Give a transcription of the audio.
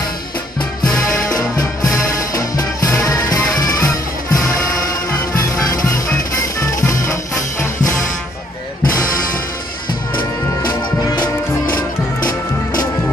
(no speech)